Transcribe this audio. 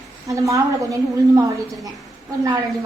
அந்த மாவில் கொஞ்சோண்டு உளுந்து மாவு அள்ளி வச்சுருக்கேன். ஒரு 4-5.